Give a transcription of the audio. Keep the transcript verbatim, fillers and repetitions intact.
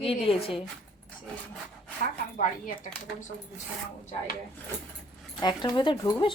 দিয়েছে। সেই থাক, আমি বাড়ি গিয়ে একটা একটা করে সব গুছিয়ে নেবো জায়গায়। একটার ভেতর ঢুকবে।